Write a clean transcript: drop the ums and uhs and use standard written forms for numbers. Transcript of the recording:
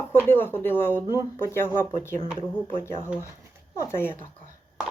Ходила, ходила, одну потягла, потім другу потягла. Оце я така.